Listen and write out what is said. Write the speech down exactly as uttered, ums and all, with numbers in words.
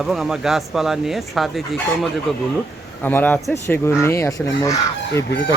এবং আমার গাছপালা নিয়ে ছাদে যে কর্মযোগ্যগুলো আমার আছে সেগুলো নিয়ে আসলে মোট এই ভিডিওটা।